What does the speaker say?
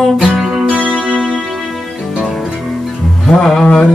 Hare.